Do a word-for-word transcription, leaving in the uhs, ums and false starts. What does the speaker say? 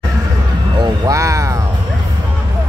Oh, wow.